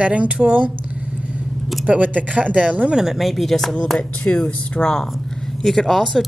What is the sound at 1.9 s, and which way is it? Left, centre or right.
Speech, right.